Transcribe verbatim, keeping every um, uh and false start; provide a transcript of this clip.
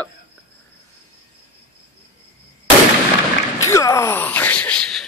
Gosh.